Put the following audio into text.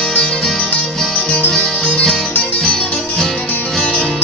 (no speech)